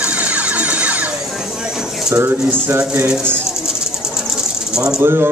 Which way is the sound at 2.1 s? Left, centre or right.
Right.